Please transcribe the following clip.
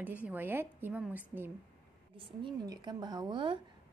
Hadis riwayat Imam Muslim. Hadis ini menunjukkan bahawa